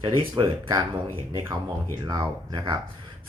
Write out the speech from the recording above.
จะได้เปิดการมองเห็นให้เขามองเห็นเรานะครับ